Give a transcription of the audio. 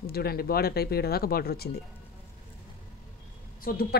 చూడండి, border type ఏడు దాకా బార్డర్ వచ్చింది. సో దుప్ప.